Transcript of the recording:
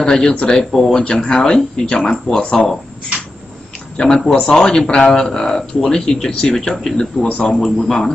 តែយើងសេរីពណ៌អញ្ចឹងហើយយើងចង់បានពណ៌អសចង់បានពណ៌អសយើងប្រើ tool នេះយើងចុច C វាចុះចុចលើតួអក្សរមួយមួយមកណា។